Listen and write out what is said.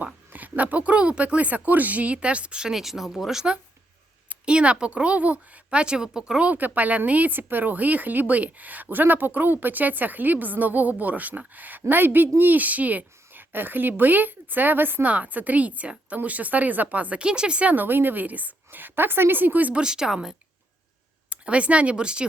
На покрову пеклися коржі, теж з пшеничного борошна. І на покрову печиво покровки, паляниці, пироги, хліби. Уже на покрову печеться хліб з нового борошна. Найбідніші хліби — це весна, це трійця, тому що старий запас закінчився, новий не виріс. Так самісінько і з борщами. Весняні борщі.